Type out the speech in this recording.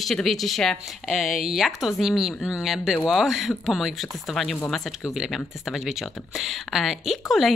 Dowiecie się, jak to z nimi było po moim przetestowaniu, bo maseczki uwielbiam testować, wiecie o tym. I kolejny.